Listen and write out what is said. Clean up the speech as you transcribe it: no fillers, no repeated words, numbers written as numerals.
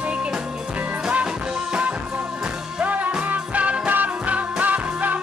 Shaking your hips, bottoms up, bottoms up. Throw your hands up, bottoms up, bottoms up.